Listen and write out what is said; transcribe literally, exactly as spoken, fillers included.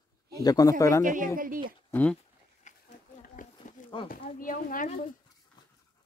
Ya cuando está grande. Aquel día. ¿Mm? Había un árbol.